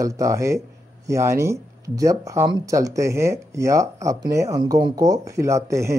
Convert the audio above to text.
चलता है, यानी जब हम चलते हैं या अपने अंगों को हिलाते हैं।